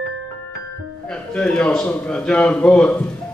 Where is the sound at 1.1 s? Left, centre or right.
Centre.